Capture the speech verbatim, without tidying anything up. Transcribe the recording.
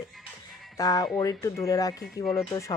তা ওর একটু দূরে রাখি, কি বলতো।